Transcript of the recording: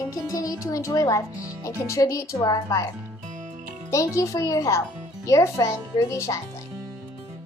Continue to enjoy life and contribute to our environment. Thank you for your help. Your friend, Ruby Scheindlin.